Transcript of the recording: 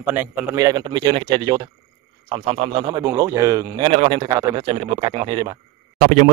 ប៉ុណ្ណេះប៉ុនមេដៃប៉ុនមេជើងនេះចេះទៅយកទៅសំសំសំសំសំឲ្យ4គីឡូយើងអ្នកទាំងអស់គ្នាធ្វើការត្រីចេញមើលប្រកាសទាំងអស់គ្នាទេបាទតទៅយើង។